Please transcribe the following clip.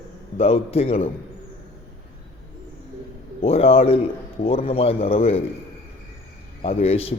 ദൗത്യങ്ങളും ഒരാളിൽ പൂർണ്ണമായി നിറവേറി. അത് യേശു.